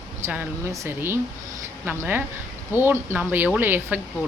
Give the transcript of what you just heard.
சேனலுமே சரி, நம்ம எவ்வளோ எஃபெக்ட்.